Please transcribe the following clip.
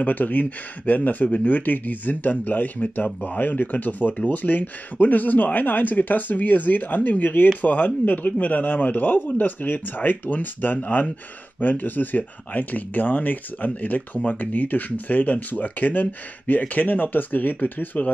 Batterien werden dafür benötigt, die sind dann gleich mit dabei und ihr könnt sofort loslegen. Und es ist nur eine einzige Taste, wie ihr seht, an dem Gerät vorhanden. Da drücken wir dann einmal drauf und das Gerät zeigt uns dann an, Mensch, es ist hier eigentlich gar nichts an elektromagnetischen Feldern zu erkennen. Wir erkennen, ob das Gerät betriebsbereit